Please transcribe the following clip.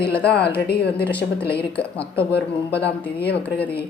தான் ஆல்ரெடி வந்து ரிஷபத்தில் இருக்குது. அக்டோபர் 9ஆம் தேதியே வக்ரகதி.